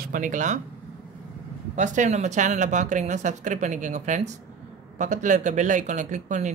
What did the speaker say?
பண்ணிக்கலாம். First time நம்ம சேனலை பார்க்குறீங்கன்னா சப்ஸ்கிரைப் பண்ணிக்கோங்க ஃப்ரெண்ட்ஸ். பக்கத்தில் இருக்க பெல் ஐக்கானை கிளிக் பண்ணி.